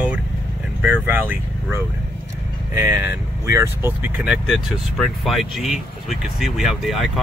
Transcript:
And Bear Valley Road. And we are supposed to be connected to Sprint 5G. As we can see, we have the icon.